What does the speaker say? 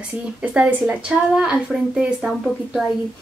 Así, está deshilachada, al frente está un poquito ahí.